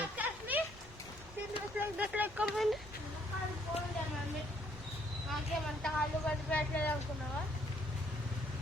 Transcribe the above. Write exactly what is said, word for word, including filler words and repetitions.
నాకేమంత కాళ్ళు కనిపించట్లేదు అనుకున్నావా?